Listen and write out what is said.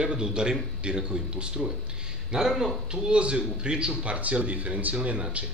Treba da udarim Dirakov impuls struje. Naravno, tu ulaze u priču parcijalne diferencijalne jednačine.